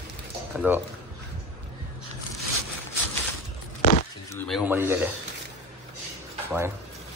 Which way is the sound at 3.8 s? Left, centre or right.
Left.